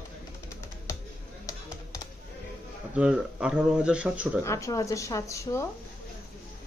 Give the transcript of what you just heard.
আপনার 18,700 টাকা। 18,700।